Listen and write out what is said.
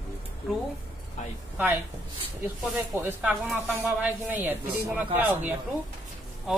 2 5 5। इसको देखो, इसका गुना संभव है कि नहीं है? 3 गुना क्या हो गया 2। और।